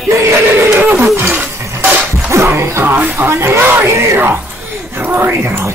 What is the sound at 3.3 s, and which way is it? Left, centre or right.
Speech, right.